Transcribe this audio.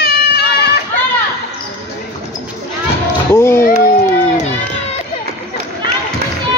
Oh.